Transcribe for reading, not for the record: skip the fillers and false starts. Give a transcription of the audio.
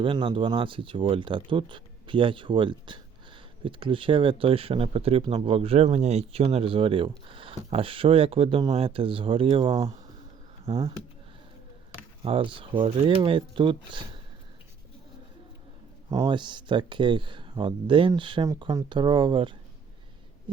Він на 12 вольт, а тут 5 вольт. Підключили той, що не потрібно, блок живлення, і тюнер згорів. А що, як ви думаєте, згоріло? А? А згоріли тут ось таких один шим контролер.